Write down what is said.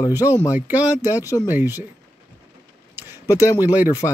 Oh my God, that's amazing. But then we later find